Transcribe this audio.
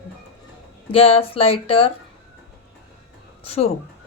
Gas lighter सुरू.